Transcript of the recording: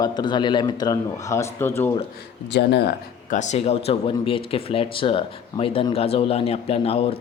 पात्र झालेला आहे मित्रांनो. हाच तो जोड ज्यानं कासेगावचं 1 BHK फ्लॅटचं मैदान गाजवलं आणि आपल्या नावावर.